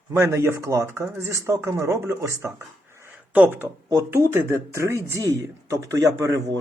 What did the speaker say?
В мене є вкладка зі стоками, роблю ось так. Тобто, отут іде три дії. Тобто я перевожу.